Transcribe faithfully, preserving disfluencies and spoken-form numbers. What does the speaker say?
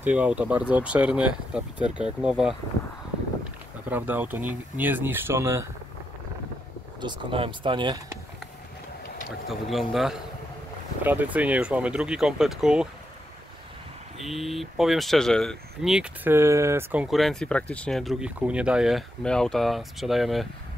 Tył auta bardzo obszerny, tapicerka jak nowa. Naprawdę auto niezniszczone, w doskonałym stanie. Tak to wygląda. Tradycyjnie już mamy drugi komplet kół. I powiem szczerze, nikt z konkurencji praktycznie drugich kół nie daje. My auta sprzedajemy.